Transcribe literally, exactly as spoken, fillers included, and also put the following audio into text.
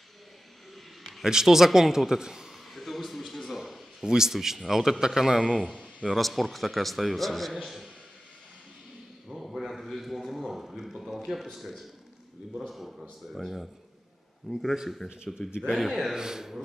А это что за комната вот эта? Это выставочный зал. Выставочная. А вот это так она, ну, распорка такая остается. Да, конечно. Ну, вариантов здесь было немного. Либо потолки опускать, либо распорку оставить. Понятно. Некрасиво, конечно, что-то декорировать. Да нет.